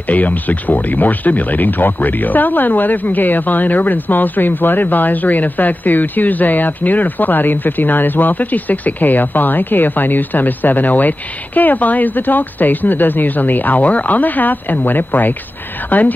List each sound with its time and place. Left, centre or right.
0.0 s speech: left